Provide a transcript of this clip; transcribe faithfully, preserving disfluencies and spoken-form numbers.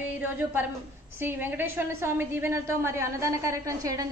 ఈరోజు పరం శ్రీ వెంకటేశ్వర స్వామి దీవెనలతో మరియు అన్నదాన కార్యక్రమం చేయడం.